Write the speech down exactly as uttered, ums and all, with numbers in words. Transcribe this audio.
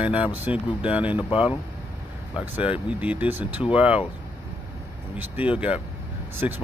ninety-nine percent group down in the bottom. Like I said, we did this in two hours. We still got six.